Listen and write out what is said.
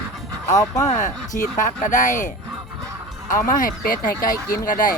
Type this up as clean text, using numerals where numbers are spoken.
เอามาฉีดผักก็ได้ เอามาให้เป็ดให้ไก่กินก็ได้